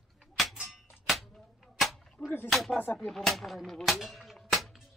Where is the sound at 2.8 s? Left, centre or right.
Left.